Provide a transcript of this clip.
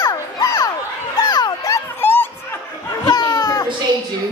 Wow, that's it? He came up here to shade you.